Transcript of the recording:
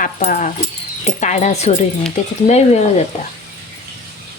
कापा, ते काढा सुरीने, त्याच्यात लय वेळ जाता.